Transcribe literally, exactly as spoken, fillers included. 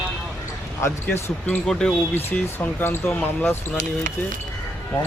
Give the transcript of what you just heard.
আজকে সুপ্রিম কোর্টে ওবিসি সংক্রান্ত মামলা শুনানি হয়েছে।